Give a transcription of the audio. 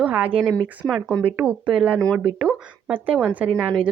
ಹಾಗೇನೆ ಮಿಕ್ಸ್ ಮಾಡ್ಕೊಂಬಿಟ್ಟು ಉಪ್ಪೆಲ್ಲ ನೋಡಿಬಿಟ್ಟು ಮತ್ತೆ ಒಂದ್ಸರಿ ನಾನು ಇದನ್ನು.